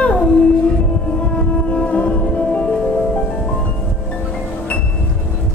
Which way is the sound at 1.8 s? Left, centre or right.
Left.